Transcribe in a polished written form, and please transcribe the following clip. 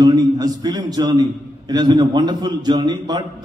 Journey, his film journey. It has been a wonderful journey, but.